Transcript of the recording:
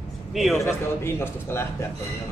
Niin Ei hirveästi ollut innostusta lähteä tuonne.